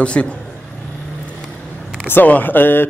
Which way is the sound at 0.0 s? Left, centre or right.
Centre.